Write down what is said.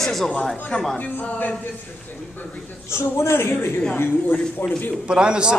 This is a lie. Come on. So we're not here to hear you or your point of view. But I'm a